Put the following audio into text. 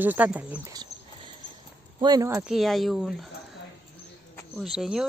Están tan limpios. Bueno, aquí hay un señor.